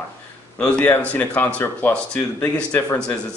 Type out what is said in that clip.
Those of you who haven't seen a Contour Plus 2, the biggest difference is it's